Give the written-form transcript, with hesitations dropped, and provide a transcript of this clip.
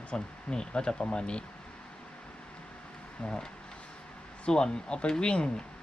คนนี่ก็จะประมาณนี้ นะฮะ ส่วนเอาไปวิ่ง